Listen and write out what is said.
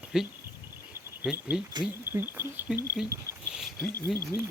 เฮ้ย เฮ้ย เฮ้ย เฮ้ย เฮ้ย เฮ้ย เฮ้ย เฮ้ย เฮ้ย เฮ้ย